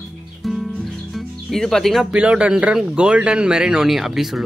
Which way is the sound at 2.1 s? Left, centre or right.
Centre.